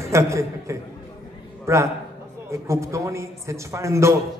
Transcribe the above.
Okej. Pra, e kuptoni se çfarë ndodh.